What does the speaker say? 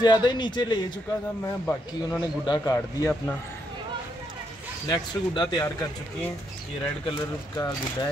ज़्यादा ही नीचे ले चुका था मैं, बाकी उन्होंने गुड्डा काट दिया अपना। नेक्स्ट गुड्डा तैयार कर चुके हैं, ये रेड कलर का गुड्डा है।